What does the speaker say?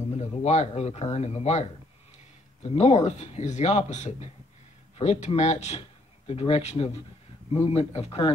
Movement of the wire, or the current in the wire. The north is the opposite. For it to match the direction of movement of current.